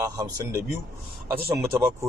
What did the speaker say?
52 a tashar mu ta Bako.